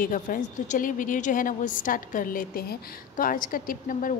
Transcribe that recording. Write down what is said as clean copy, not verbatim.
Friends. तो चलिए video जो है ना वो स्टार्ट कर लेते हैं। तो आज का टिप नंबर